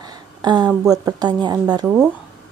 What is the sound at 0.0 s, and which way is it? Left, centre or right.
Speech, centre.